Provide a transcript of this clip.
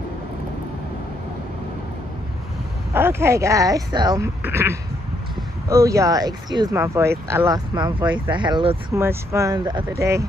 Okay, guys, so, oh, y'all, excuse my voice. I lost my voice. I had a little too much fun the other day.